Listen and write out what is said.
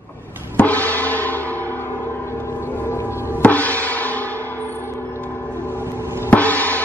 (no speech)